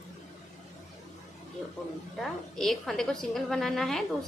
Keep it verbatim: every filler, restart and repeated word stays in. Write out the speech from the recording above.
ये उल्टा, एक फंदे को सिंगल बनाना है, दूसरे।